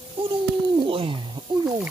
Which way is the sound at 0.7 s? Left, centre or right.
Right.